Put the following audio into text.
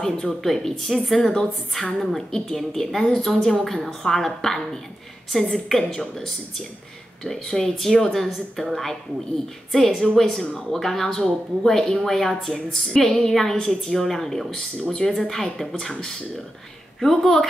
片做对比，其实真的都只差那么一点点，但是中间我可能花了半年甚至更久的时间。对，所以肌肉真的是得来不易，这也是为什么我刚刚说我不会因为要减脂，愿意让一些肌肉量流失，我觉得这太得不偿失了。如果